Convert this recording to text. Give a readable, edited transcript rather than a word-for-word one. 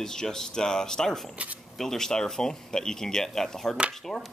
Is just styrofoam, builder styrofoam that you can get at the hardware store.